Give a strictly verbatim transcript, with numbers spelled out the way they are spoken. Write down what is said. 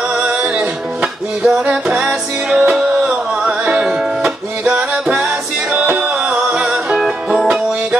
We gotta pass it on. We gotta pass it on. Oh, we gotta.